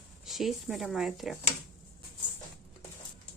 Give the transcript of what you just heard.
6 мм.